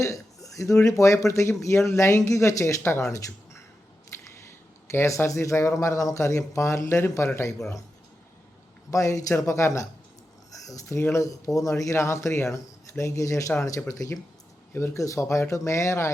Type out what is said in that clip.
ഇതുവഴി പോയപ്പോഴത്തേക്കും ഇയാൾ ലൈംഗിക ചേഷ്ട കാണിച്ചു. KSRTC ഡ്രൈവർമാരെ നമുക്കറിയാം, പലരും പല ടൈപ്പുകളാണ്. അപ്പോൾ ഈ ചെറുപ്പക്കാരനാണ്, സ്ത്രീകൾ പോകുന്ന വഴിക്ക് രാത്രിയാണ്, ലൈംഗിക ചേഷ്ട കാണിച്ചപ്പോഴത്തേക്കും ഇവർക്ക് സ്വാഭാവികമായിട്ട് മേയറായ.